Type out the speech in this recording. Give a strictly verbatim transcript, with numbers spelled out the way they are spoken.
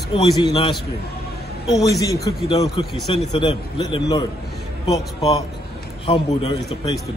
Always eating ice cream. Always eating cookie dough and cookies. Send it to them. Let them know. Boxpark, Humble though, is the place to be.